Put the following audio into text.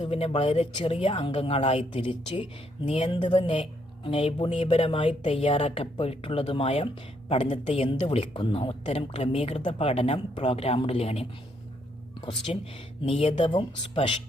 വളരെ ചെറിയ അംഗങ്ങളായി തിരിച്ച് നിയന്ത്രിത നൈപുണ്യപരമായി തയ്യാറാക്കപ്പെട്ടിട്ടുള്ളതുമായ പഠനത്തെ എന്തു വിളിക്കുന്നു? ഉത്തരം ക്രമീകൃത പഠനം, programmed learning. Question, നിയതവും സ്പഷ്ട.